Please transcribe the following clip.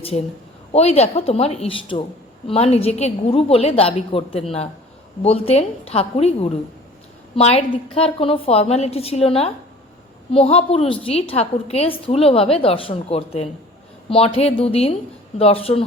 ওই দেখো তোমার ইষ্ট। মা নিজেকে গুরু বলে দাবি করতেন না, বলতেন ঠাকুরই গুরু। মায়ের দীক্ষার কোনো ফর্মালিটি ছিল না। মহাপুরুষজি ঠাকুরকে স্থূলভাবে দর্শন করতেন। মঠে দুদিন দর্শন।